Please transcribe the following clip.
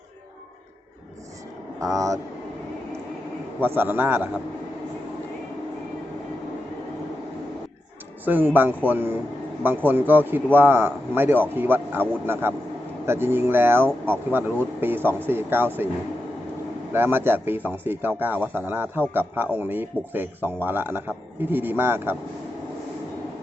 วัดสารนาถนะครับ ซึ่งบาง คนก็คิดว่าไม่ได้ออกที่วัดอาวุธนะครับ แต่จริงๆแล้วออกที่วัดอาวุธปี 2494 และมาจากปี 2499 วัดสารนาถเท่ากับพระองค์นี้ปลุกเสก2วาระนะครับ พิธีดีมากครับ